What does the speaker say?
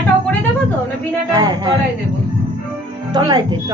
করে দেবো তো, না বিনাটা হ্যাঁ। তলায় দেবো? তলাইতে।